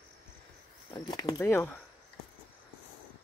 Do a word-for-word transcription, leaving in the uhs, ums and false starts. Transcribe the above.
Ali também, ó.